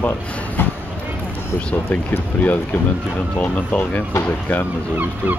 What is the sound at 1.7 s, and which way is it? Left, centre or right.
Speech, left.